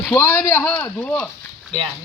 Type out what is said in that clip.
શું બે હા જુઓ. બે.